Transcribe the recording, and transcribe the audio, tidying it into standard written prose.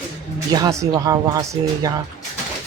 यहाँ से वहाँ, वहाँ से यहाँ।